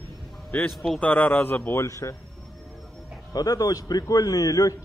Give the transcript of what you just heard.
Есть в 1,5 раза больше. Вот это очень прикольные легкие.